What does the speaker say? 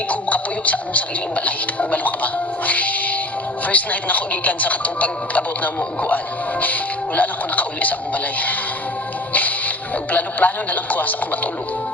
Ko makapuyo sa among sariling balay. Kabalo ka ba? First night na ko gikan sa katong pag-abot na mo og kuan. Wala na ko nakauli sa among balay. Nagplano-plano na lang ko asa ko matulog.